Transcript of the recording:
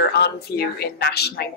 On view in Nash 19.